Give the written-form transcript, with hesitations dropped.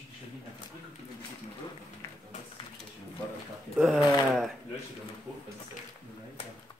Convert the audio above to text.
Schon hier in der Fabrik und die sieht mal rot, Alter. Das ist nicht schlecht. Löche da noch rot, was ist das? Eine Leiter.